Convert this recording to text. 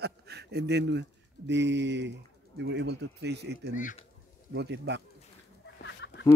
And then they were able to trace it and brought it back.